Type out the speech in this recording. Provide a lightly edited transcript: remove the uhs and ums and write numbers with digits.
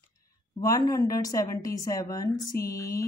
177 C.